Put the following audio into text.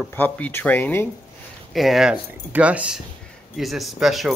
Puppy training, and Gus is a special.